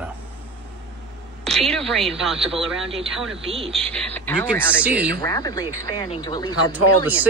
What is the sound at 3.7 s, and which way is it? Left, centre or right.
Speech, centre.